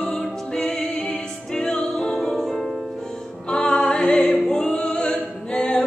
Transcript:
Absolutely still. I would never.